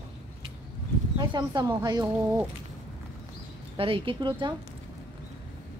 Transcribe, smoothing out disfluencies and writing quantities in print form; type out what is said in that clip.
はい、シャムさんもおはよう。誰、池黒ちゃん？